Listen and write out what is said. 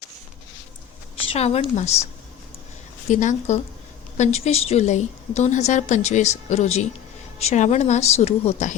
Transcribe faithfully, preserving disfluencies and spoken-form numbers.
श्रावण मास दिनांक पंचवीस जुलै दोन हजार पंचवीस रोजी श्रावण मास सुरू होत आहे.